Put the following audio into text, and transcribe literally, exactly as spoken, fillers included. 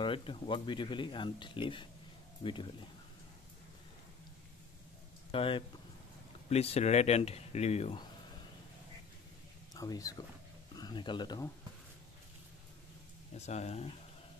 Work beautifully and live beautifully. Please rate and review. अभी इसको निकाल लेता हूँ। ऐसा आया है।